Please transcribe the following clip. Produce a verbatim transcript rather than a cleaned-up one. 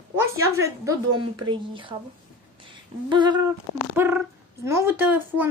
Ось я вже додому приїхав. Бр, бр. Знову телефон.